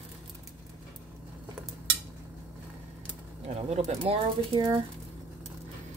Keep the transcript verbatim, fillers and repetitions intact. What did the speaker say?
Got a little bit more over here.